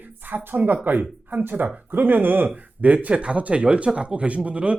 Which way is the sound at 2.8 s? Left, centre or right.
Right.